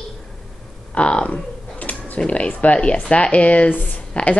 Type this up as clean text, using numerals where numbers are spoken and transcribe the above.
So anyways, but yes, that is.